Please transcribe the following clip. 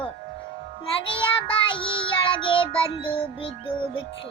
ನಗೆಯ ಬಾಯಿಯೊಳಗೆ ಬಂದು ಬಿದ್ದು ಬಿಟ್ರು.